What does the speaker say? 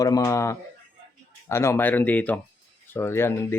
Mga ano, mayroon dito. So, yan, nandito.